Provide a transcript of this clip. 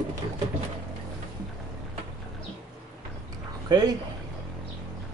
Okay.